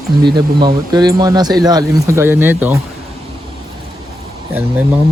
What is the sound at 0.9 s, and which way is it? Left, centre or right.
Speech, centre.